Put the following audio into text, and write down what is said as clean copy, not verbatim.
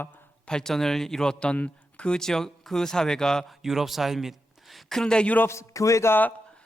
발전을 이루었던 그 지역, 그 사회가 유럽 사회입니다. 그런데 유럽 교회가